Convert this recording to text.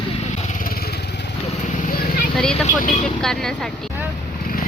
तर इथं फोटोशूट करण्यासाठी.